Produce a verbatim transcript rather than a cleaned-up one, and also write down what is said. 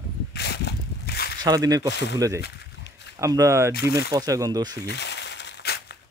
সারাদিনের কষ্ট ভুলে যাই। আমরা ডিমের পচা গন্ধ শুকি।